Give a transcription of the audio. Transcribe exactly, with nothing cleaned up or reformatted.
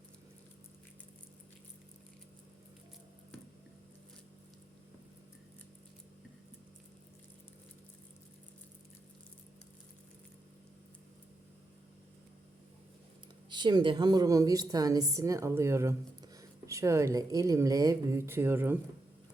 Şimdi hamurumun bir tanesini alıyorum. Şöyle elimle büyütüyorum.